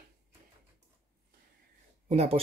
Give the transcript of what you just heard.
Una